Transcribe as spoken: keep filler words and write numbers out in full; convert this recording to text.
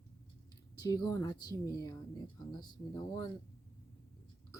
즐거운 아침이에요. 네, 반갑습니다. 원.